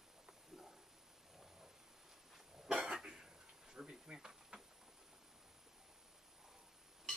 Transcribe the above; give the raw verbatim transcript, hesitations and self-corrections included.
Ruby, come here.